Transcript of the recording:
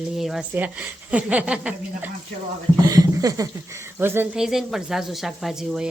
લઈ આવ્યા છે. વજન થઈ જાય ને પણ ઝાઝુ શાકભાજી હોય.